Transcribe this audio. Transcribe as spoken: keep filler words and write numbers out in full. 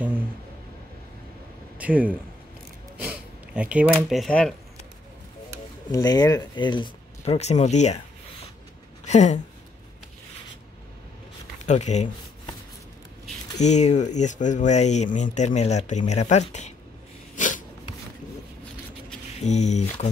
Two. Aquí voy a empezar a leer el próximo día. Ok. Y, y después voy a meterme en la primera parte. Y con